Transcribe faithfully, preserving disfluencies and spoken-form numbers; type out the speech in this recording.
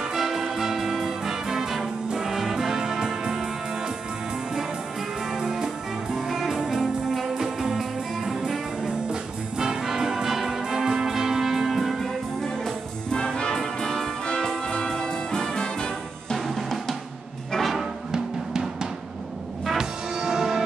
(no speech)